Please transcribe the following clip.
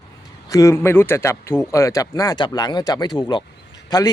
คือไม่รู้จะจับถูกจับหน้าจับหลังก็จับไม่ถูกหรอกถ้ารีบ